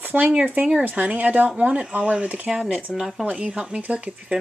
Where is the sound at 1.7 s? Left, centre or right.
Right.